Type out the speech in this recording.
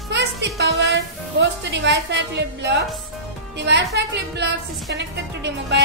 First, the power goes to the Wi-Fi clip blocks. The Wi-Fi clip blocks is connected to the mobile.